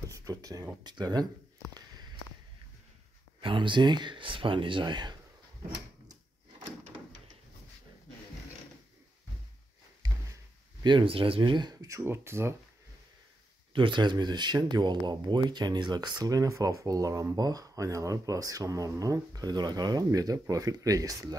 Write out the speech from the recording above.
34 optiklardan. Yanimizning spalniy joyi. Bu yerimiz razmeri 3.30 4 razmerda tushgan, devorlar bo'y, karnizlar qisilgan, plafonlar ham bor, aynalar plastik ramlardan koridorga qaragan, bu yerda profil registrlar.